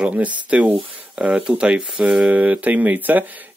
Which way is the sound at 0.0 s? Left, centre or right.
Right.